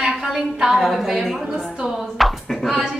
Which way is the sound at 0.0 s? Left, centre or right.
Centre.